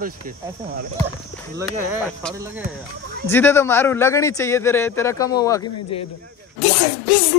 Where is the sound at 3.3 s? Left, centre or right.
Centre.